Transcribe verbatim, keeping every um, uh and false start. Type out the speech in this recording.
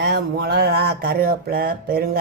மிளகா, கருவேப்பிலை, பெருங்காயம்.